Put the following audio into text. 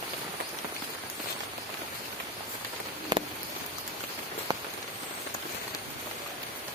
(no speech)